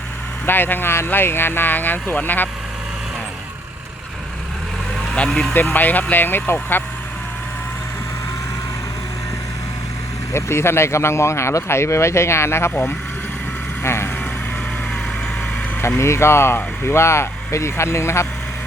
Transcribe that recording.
ได้ทั้งงานไร่งานนางานสวนนะครับ ดันดินเต็มใบครับ แรงไม่ตกครับ FC ท่านใดกำลังมองหารถไถไปไว้ใช้งานนะครับผม คันนี้ก็ถือว่าเป็นอีกคันหนึ่งนะครับ